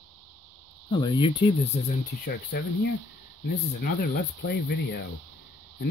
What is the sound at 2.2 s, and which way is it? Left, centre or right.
Speech, left.